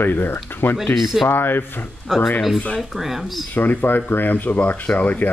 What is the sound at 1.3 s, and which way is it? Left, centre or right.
Speech, left.